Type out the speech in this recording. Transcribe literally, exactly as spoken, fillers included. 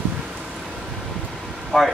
All right.